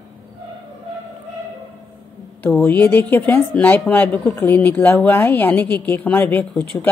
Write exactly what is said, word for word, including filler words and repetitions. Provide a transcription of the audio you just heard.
तो ये देखिए फ्रेंड्स, नाइफ हमारा बिल्कुल क्लीन निकला हुआ है, यानी कि केक हमारा बेक हो चुका।